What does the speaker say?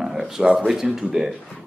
Rep. So I've written to the